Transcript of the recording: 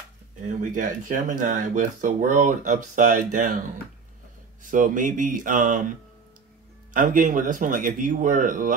And we got Gemini with the World upside down. So maybe I'm getting with this one, like if you were